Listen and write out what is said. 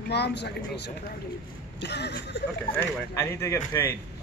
Mom's not gonna be so proud of you. Okay, anyway. I need to get paid.